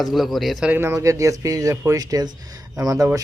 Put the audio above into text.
কাজগুলো করি। এছাড়া এখানে আমাকে ডিএসপি যে 4 স্টেজ মাদারবোর্ড।